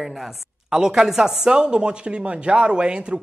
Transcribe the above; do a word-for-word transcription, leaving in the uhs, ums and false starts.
A localização do Monte Kilimanjaro é entre o